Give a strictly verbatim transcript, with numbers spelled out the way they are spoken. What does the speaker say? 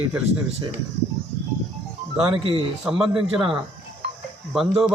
తెలిసిన విషయమే. దానికి సంబంధించిన బందోబస్తు.